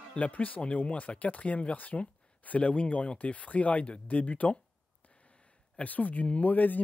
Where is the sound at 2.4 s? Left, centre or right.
Left.